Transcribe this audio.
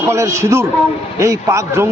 কপালের সিঁদুর এই পাক।